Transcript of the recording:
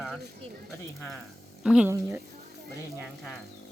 สวัสดีค่ะ มึงเห็นอย่างเยอะ ไม่ได้งานค่ะ